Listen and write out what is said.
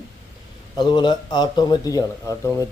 അതുപോലെ ഓട്ടോമാറ്റിക്കാണ്.